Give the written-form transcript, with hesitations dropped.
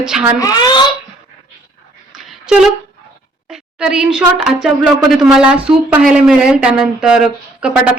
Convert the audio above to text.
छान. चलो, तर इन शॉर्ट आजच्या ब्लॉगमध्ये तुम्हाला सूप पाहायला मिळेल, त्यानंतर कपाटात.